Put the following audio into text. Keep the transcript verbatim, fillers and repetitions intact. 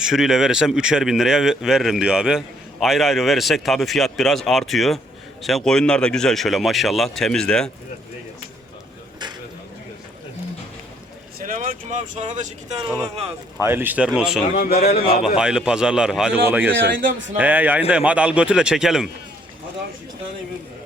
Sürüyle verirsem üçer bin liraya ve- veririm diyor abi. Ayrı ayrı verirsek tabii fiyat biraz artıyor. Sen koyunlar da güzel şöyle maşallah, temiz de. Selamünaleyküm abi. Şu arkadaş iki tane oğlak lazım. Hayırlı işlerin olsun. Hemen verelim abi. Hayırlı pazarlar. Hadi kolay gelsin. Yayında mısın abi? He, yayındayım. Hadi al götür de çekelim. Hadi abi şu iki tane ver.